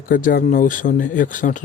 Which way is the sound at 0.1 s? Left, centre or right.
Left.